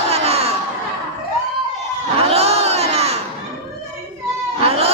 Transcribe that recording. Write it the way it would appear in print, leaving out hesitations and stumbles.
அரோகரா.